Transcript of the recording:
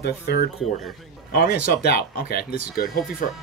The third quarter. Oh, I'm getting subbed out. Okay, this is good. Hopefully for...